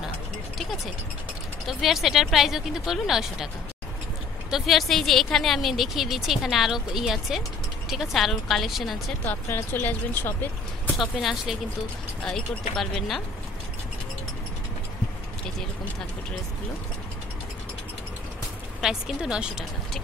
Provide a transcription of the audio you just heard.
ঠিক আছে। তো ভিউয়ার্স, এটার প্রাইসও কিন্তু পড়বে 900 টাকা। তো ভিউয়ার্স, এই যে এখানে আমি দেখিয়ে দিচ্ছি, এখানে আরও ই আছে, ঠিক আছে, আরও কালেকশন আছে। তো আপনারা চলে আসবেন শপে, শপে না আসলে কিন্তু ই করতে পারবেন না। এই যে এরকম থাকবে ড্রেসগুলো, প্রাইস কিন্তু 900 টাকা, ঠিক।